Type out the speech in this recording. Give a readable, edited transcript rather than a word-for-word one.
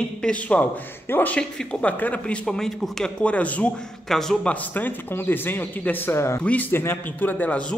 Pessoal, eu achei que ficou bacana, principalmente porque a cor azul casou bastante com o desenho aqui dessa Twister, né? A pintura dela azul.